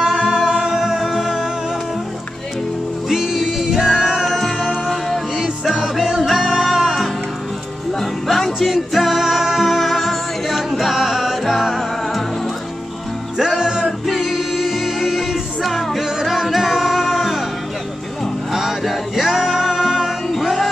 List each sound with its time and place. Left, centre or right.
0.1 s music: centre
3.1 s music: centre
4.2 s music: centre
5.3 s music: centre
8.0 s music: centre
13.4 s music: centre
13.8 s music: centre
18.5 s music: centre